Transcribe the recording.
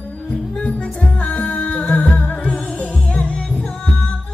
นักชา เหรียญทอง